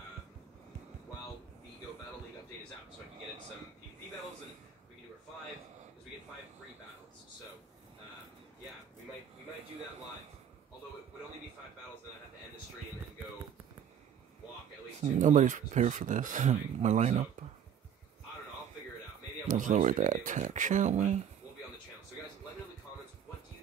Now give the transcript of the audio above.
While the Go Battle League update is out, so I can get in some PvP battles and we can do our 5, because we get 5 free battles. So, yeah, we might do that live. Although it would only be 5 battles, then I'd have to end the stream and go walk at least 2 Nobody's prepared for this. My lineup. I don't know, I'll figure it out. Maybe let's lower that attack, shall we? We'll be on the channel. So guys, let me know in the comments, what do you